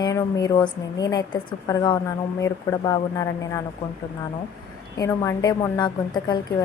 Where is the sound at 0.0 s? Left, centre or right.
Centre.